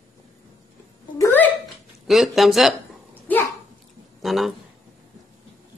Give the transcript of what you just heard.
Good. Good. Thumbs up. Yeah. Nana.